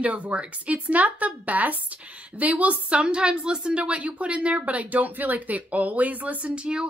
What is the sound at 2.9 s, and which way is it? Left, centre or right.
A woman's voice, right.